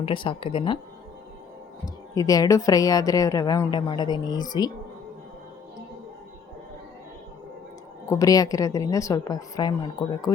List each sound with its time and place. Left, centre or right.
0.0 s speech: left
2.1 s a woman's voice: centre
8.1 s a woman's voice: centre